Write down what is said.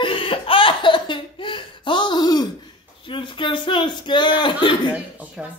Oh, she's getting so scared. Okay.